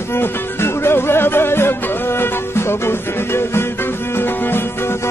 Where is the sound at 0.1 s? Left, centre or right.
Left.